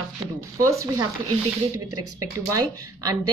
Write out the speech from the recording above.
To do. First we have to integrate with respect to y and then